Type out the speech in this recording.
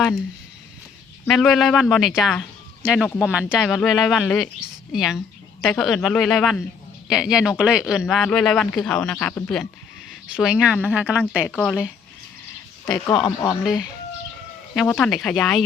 วัน แม่นรวยรายวันบ่นี่จ้ายายนกก็บ่มั่นใจว่ารวยรายวันหรืออิหยังแต่เขาเอิ้นว่ารวยรายวันยายนกก็เลยเอิ้นว่ารวยรายวันคือเขานะคะเพื่อนๆสวยงามนะคะกำลังแตกกอเลย แตกกออ่อมๆเลย ยังบ่ทันได้ขยาย